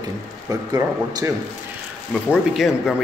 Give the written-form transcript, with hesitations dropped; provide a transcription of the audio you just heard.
But good artwork too. Before we begin, we're going to